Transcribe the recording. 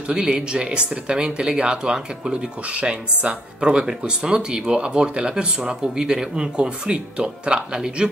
Di legge è strettamente legato anche a quello di coscienza. Proprio per questo motivo a volte la persona può vivere un conflitto tra la legge